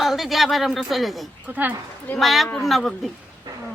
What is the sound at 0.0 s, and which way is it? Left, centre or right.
Speech, centre.